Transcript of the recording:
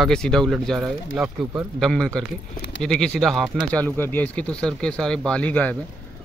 आगे सीधा उलट जा रहा है लाफ के ऊपर दम करके। ये देखिए सीधा हाफना चालू कर दिया। इसके तो सर के सारे बाल ही गायब हैं।